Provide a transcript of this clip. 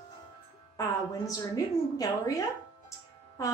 Winsor Newton Galleria.